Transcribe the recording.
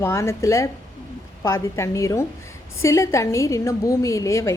வானத்தில் பாதி தண்ணீரும் சில தண்ணீர் இன்னும் பூமியிலே.